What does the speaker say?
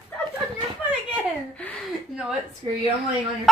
Stepped on your foot again. You know what? Screw you. I'm laying on your